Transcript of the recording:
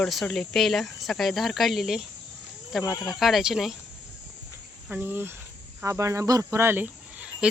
सोडले प्यायला. सकाळी धार काढलेले, त्यामुळे आता काय काढायचे नाही. आणि आबांना भरपूर आले.